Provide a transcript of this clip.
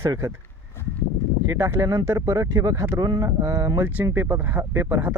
खत हे टाकल्यानंतर परत ठिबक हातरून मल्चिंग पेपर.